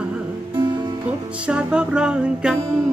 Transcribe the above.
ภพชาติพวกเรากัน